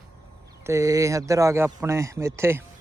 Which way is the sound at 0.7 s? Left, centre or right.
Centre.